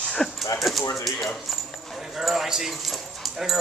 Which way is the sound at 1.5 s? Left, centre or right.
Centre.